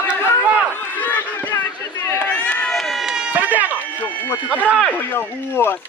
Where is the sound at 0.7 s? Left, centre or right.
Left.